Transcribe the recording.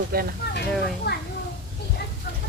กแล้วนะ เลย